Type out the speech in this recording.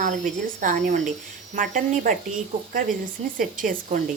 4 whistles రానివ్వండి. మటన్ని బట్టి ఈ కుక్కర్ విజిల్స్ని సెట్ చేసుకోండి.